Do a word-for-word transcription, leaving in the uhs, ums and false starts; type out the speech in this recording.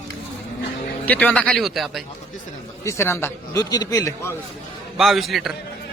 किती खाली होत आता? तिसऱ्यांदा. दूध किती पिले? बावीस लिटर.